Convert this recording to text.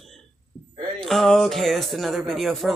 Okay, this is another video for